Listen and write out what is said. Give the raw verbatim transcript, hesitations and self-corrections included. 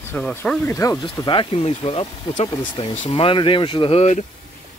So as far as we can tell, just the vacuum leaks what up, what's up with this thing. Some minor damage to the hood.